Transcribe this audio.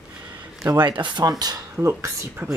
The way the font looks, you probably